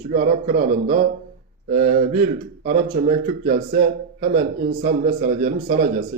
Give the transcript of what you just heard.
Bir Arap kralında bir Arapça mektup gelse hemen insan mesela diyelim sana gelse.